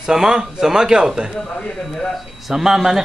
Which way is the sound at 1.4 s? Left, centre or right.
Left.